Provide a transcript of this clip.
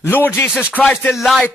Lord Jesus Christ, the light.